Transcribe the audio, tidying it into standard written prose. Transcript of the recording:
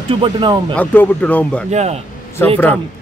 October to November. October to November. Yeah. Saffron.